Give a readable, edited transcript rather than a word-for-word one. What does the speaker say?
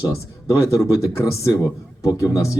Час. Давайте робити красиво, поки в нас є.